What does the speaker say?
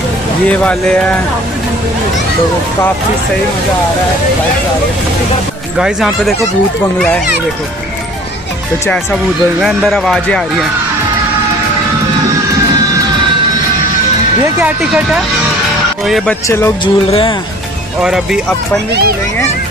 ये वाले हैं, तो काफ़ी सही मज़ा आ रहा है भाई सारे। गाइस यहाँ पे देखो भूत बंगला है, ये देखो कुछ ऐसा भूत बंगला है, अंदर आवाज़ें आ रही हैं। ये क्या टिकट है? तो ये बच्चे लोग झूल रहे हैं और अभी अपन भी झूलेंगे।